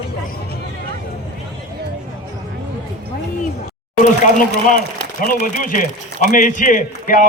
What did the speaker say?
પુરસ્કારનું પ્રમાણ ઘણું વધ્યું છે. અમે ઈચ્છીએ કે આ